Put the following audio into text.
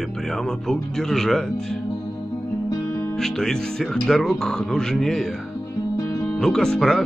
Прямо путь держать, что из всех дорог нужнее. Ну-ка справь.